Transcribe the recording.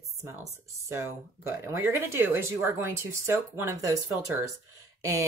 It smells so good. And what you're going to do is you are going to soak one of those filters in